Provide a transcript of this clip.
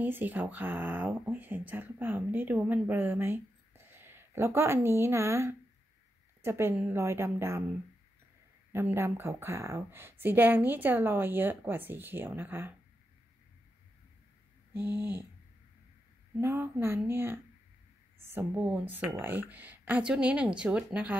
นี่สีขาวๆโอ้ยเห็นชัดหรือเปล่าไม่ได้ดูมันเบลอไหม แล้วก็อันนี้นะ จะเป็นรอยดำๆ ดำๆขาวๆสีแดงนี่จะรอยเยอะกว่าสีเขียวนะคะ นี่ นอกนั้นเนี่ย สมบูรณ์สวย ชุดนี้1ชุดนะคะ